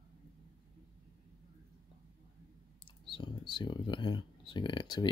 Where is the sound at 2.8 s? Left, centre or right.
Centre.